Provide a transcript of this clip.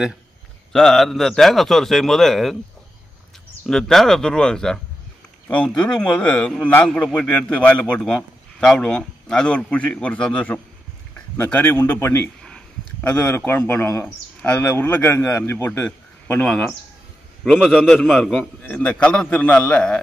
Sir, இந்த தேங்காய் சோறு செய்யும்போது இந்த தேங்காய் துருவாங்க சார். அவங்க திருவும் போது நாங்கள் கூட போயிட்டு எடுத்து வாயில் போட்டுக்குவோம், சாப்பிடுவோம். அது ஒரு குஷி, ஒரு சந்தோஷம். இந்த கறி உண்டு பண்ணி அது வேறு குழம்பு பண்ணுவாங்க. அதில் உருளைக்கிழங்கு அரிஞ்சு போட்டு பண்ணுவாங்க. ரொம்ப சந்தோஷமாக இருக்கும். இந்த கலர் திருநாளில்.